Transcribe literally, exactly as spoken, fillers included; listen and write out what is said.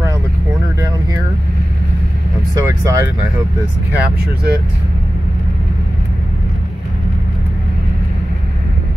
Around the corner down here. I'm so excited and I hope this captures it.